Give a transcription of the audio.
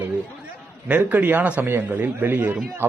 நெருக்கடியான சமயங்களில் வெளியேறும்.